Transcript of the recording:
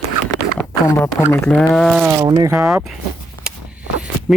ผมอีกแล้วนี่ครับ